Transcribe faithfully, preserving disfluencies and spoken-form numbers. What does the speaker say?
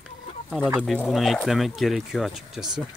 Arada bir bunu eklemek gerekiyor açıkçası.